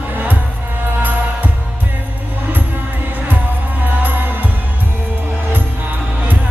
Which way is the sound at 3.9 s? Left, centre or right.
Right.